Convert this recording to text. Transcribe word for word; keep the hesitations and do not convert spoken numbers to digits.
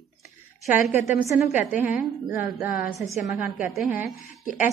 शायर कहते हैं, मुसन्निफ़ कहते हैं, सर सी अहमद खान कहते हैं कि।